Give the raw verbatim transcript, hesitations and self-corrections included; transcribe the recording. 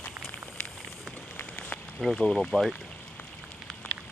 There's a little bite.